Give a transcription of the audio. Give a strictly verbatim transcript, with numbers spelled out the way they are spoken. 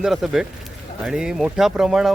सुंदर असं बेट आणि मोठ्या प्रमाणावर.